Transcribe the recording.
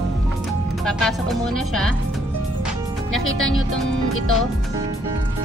Papasok ko muna siya. Nakita nyo tong ito.